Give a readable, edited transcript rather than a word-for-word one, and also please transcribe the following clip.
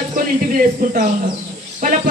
ఇంటి మీద వేసుకుంటా ఉన్నారు. వాళ్ళ.